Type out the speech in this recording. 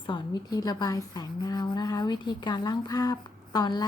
สอนวิธีระบายแสงเงานะคะ วิธีการร่างภาพตอนแรก